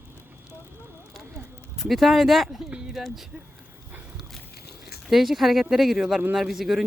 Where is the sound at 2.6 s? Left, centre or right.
Centre.